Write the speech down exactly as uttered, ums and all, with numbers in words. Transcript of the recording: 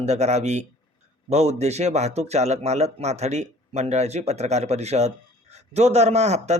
बंद करावी. बहुउद्देशीय वाहतूक चालक मालक माथाडी मंडळाची पत्रकार परिषद. जो दरमहा हप्ता.